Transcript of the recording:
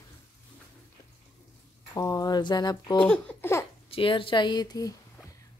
और ज़ैनब को चेयर चाहिए थी।